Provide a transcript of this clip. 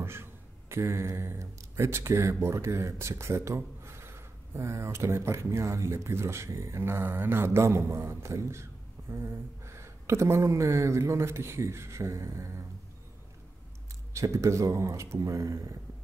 Και έτσι και μπορώ και τις εκθέτω, ώστε να υπάρχει μια αλληλεπίδραση, ένα αντάμωμα αν θέλεις, τότε μάλλον δηλώνω ευτυχής σε επίπεδο, ας πούμε.